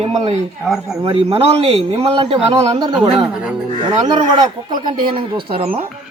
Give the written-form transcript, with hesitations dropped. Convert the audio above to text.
మిమ్మల్ని మరి మనల్ని, మిమ్మల్ని అంటే మనల్ని అందరినీ కూడా, మనం అందరం కూడా కుక్కల కంటే హీనంగా చూస్తారమ్మా.